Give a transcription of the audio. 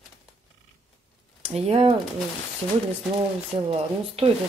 Я сегодня снова взяла. Ну, стоит.